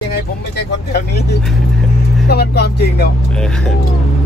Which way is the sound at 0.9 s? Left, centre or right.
Left.